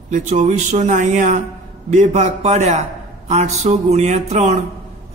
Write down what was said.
એટલે 2400ના અહીંયા બે ભાગ પાડ્યા, 800 ગુણ્યા 3.